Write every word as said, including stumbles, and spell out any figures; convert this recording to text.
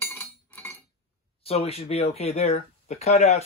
So we should be okay there. The cutout